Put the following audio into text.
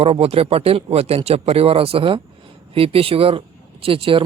बोत्रे पाटील व त्यांच्या परिवारासह VP शुगरचे चेअरमन.